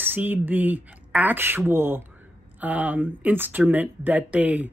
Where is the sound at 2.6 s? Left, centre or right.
Right.